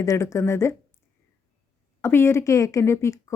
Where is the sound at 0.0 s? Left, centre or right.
Left.